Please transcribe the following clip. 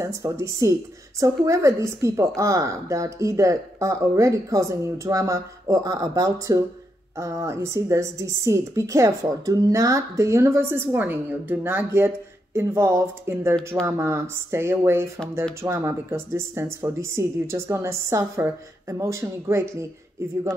Stands for deceit. So whoever these people are that either are already causing you drama or are about to, you see, there's deceit. Be careful. Do not, the universe is warning you, do not get involved in their drama. Stay away from their drama because this stands for deceit. You're just going to suffer emotionally greatly if you're going